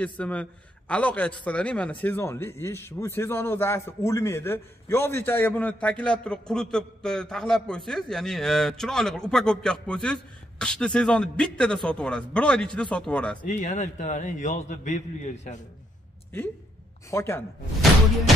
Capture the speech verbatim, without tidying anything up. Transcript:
Ketsinmi, aloqaga chiqsalaring, mana sezonli ish. Bu sezon o'zi asli o'lmaydi. Yoz ichiga buni taklab turib, quritib, taxlab qo'ysangiz, ya'ni chiroyli qilib upakovka qilib qo'ysangiz, qishda sezonni bittada sotib yuborasiz. Bir oyning ichida sotib yuborasiz. И yana bitta variant, yozda bepul berishadi. И xokani.